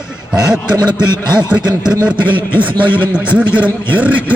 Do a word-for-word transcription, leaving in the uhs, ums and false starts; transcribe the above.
ആക്രമണത്തിൽ ആഫ്രിക്കൻ ത്രിമൂർത്തികൾ ഇസ്മായിലും ജൂനിയറും എറിക്കും.